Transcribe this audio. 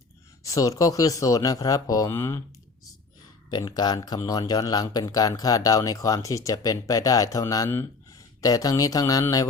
สูตรก็คือสูตรนะครับผม เป็นการคำนวณย้อนหลังเป็นการคาดเดาในความที่จะเป็นไปได้เท่านั้น แต่ทั้งนี้ทั้งนั้นใน